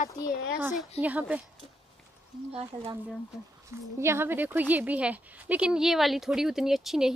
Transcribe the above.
आती है ऐसे। हाँ, यहाँ पे देखो ये भी है, लेकिन ये वाली थोड़ी उतनी अच्छी नहीं।